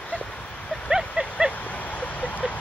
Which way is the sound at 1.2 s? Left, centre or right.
Right.